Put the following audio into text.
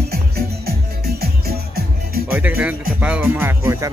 Ahorita que tenemos destapado vamos a aprovechar.